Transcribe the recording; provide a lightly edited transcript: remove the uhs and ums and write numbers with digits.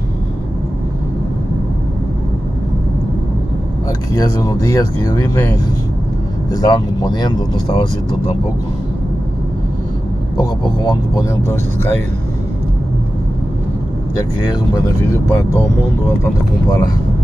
Aquí hace unos días que yo vine, estaban componiendo, no estaba así tampoco. Poco a poco van componiendo todas estas calles, ya que es un beneficio para todo el mundo, tanto como para